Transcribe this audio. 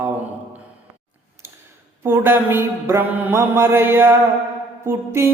భావము. పుడమి బ్రహ్మమరయ.